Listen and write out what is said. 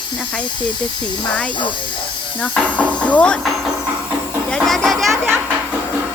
นะคะ FC เป็นสีไม้อีก เนาะนู้น เดี๋ยวเดี๋ยวเดี๋ยวเดี๋ยวเดี๋ยว